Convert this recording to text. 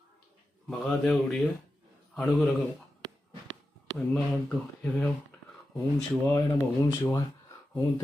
மகாதேவருடைய அனுகிரகம். என்ன? ஓம் சிவாய நம, ஓம் சிவாய, ஓம்.